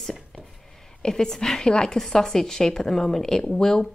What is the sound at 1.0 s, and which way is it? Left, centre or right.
A woman's voice, centre.